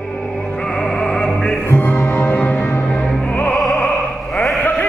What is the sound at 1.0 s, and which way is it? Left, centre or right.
Music, centre.